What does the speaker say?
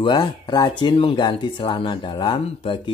2. Rajin mengganti celana dalam bagi